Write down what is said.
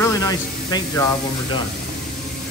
Really nice paint job when we're done.